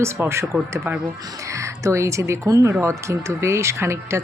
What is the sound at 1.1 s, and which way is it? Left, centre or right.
Speech, right.